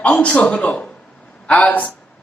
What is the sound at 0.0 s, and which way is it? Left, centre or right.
A man's voice, centre.